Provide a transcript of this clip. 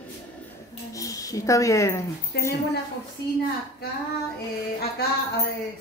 Sí, está bien. Tenemos la cocina acá, acá.